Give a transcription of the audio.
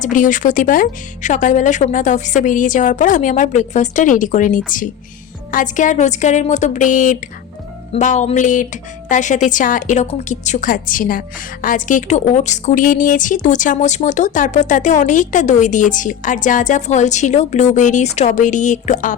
বৃহস্পতিবার সকালবেলা সোমনাথ অফিসে বেরিয়ে যাওয়ার পর আমি আমার ব্রেকফাস্টটা রেডি করে নিচ্ছি। আজকে আর রোজগারের মতো ব্রেড বা অমলেট, তার সাথে চা এরকম কিচ্ছু খাচ্ছি না। আজকে একটু ওটস গুঁড়িয়ে নিয়েছি 2 চামচ মতো, তারপর তাতে অনেকটা দই দিয়েছি, আর যা যা ফল ছিল ব্লুবেরি, স্ট্রবেরি, একটু।